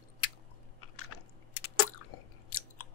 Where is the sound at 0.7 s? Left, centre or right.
Left.